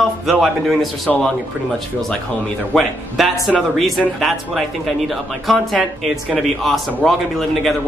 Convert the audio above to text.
Though I've been doing this for so long, it pretty much feels like home either way. That's another reason. That's what I think I need to up my content. It's gonna be awesome. We're all gonna be living together.